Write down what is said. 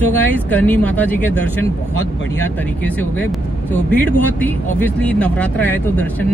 तो गाइस करणी माता जी के दर्शन बहुत बढ़िया तरीके से हो गए। तो भीड़ बहुत थी, ऑब्वियसली नवरात्रा है तो दर्शन।